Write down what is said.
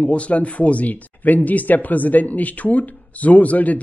Russland vorsieht. Wenn dies der Präsident nicht tut, so sollte